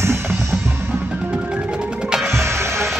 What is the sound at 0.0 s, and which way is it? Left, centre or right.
Music, right.